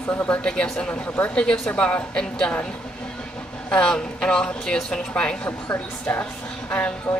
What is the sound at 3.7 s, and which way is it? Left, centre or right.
A woman's voice, centre.